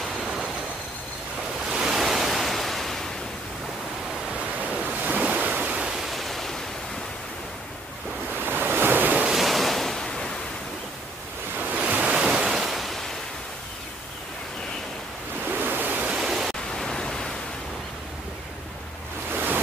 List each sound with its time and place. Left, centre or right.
0.1 s waves: centre
1.7 s waves: centre
4.7 s waves: right
5.9 s a sound: centre
8.4 s waves: right
9.3 s waves: centre
11.5 s waves: right
12.2 s waves: centre
15.5 s waves: right
16.2 s pink noise: centre
16.7 s pink noise: centre
19.3 s waves: right